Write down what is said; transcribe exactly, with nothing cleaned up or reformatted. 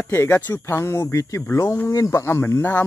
Te·gachu pango biti blongin bang·a mina.